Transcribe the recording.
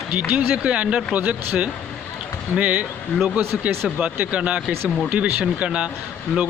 DDUGKY under project से मैं लोगों से कैसे बातें करना, कैसे मोटिवेशन करना, लोगों।